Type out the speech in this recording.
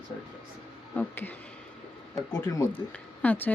ওকে, আর কোটির মধ্যে। আচ্ছা।